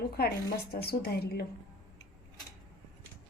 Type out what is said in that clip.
ઉખાડીને મસ્ત સુધારી લઉં.